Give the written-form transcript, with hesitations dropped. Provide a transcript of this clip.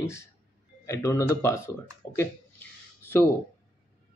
I don't know the password. Okay, so.